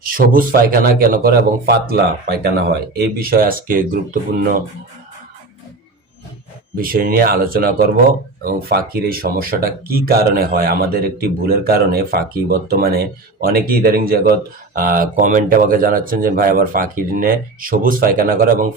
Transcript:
সবুজ পায়খানা কেন করে এবং পাতলা পায়খানা হয়, এই বিষয়ে আজকে গুরুত্বপূর্ণ বিষয় নিয়ে আলোচনা করব। এবং পাখির এই সমস্যাটা কি কারণে হয়, আমাদের একটি ভুলের কারণে পাখি বর্তমানে অনেকেই ইদানিং জগৎ কমেন্টে আমাকে জানাচ্ছেন যে ভাই আবার পাখির নিয়ে সবুজ পায়খানা করে এবং